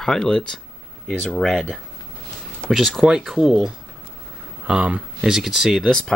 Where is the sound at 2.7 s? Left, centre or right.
Centre.